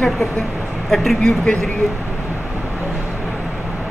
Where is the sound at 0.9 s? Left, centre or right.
Centre.